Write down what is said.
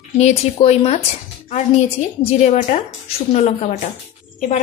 নিয়েছি কই মাছ, আর নিয়েছি জিরে বাটা, শুকনো লঙ্কা বাটা। এবার